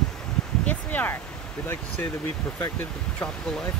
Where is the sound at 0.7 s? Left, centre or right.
Left.